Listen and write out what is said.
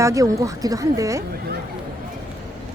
대학에 온 것 같기도 한데.